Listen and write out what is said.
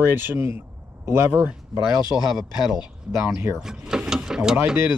Lever, but I also have a pedal down here. And what I did is